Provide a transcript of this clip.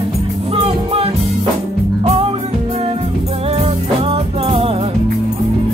So much. All the said and done.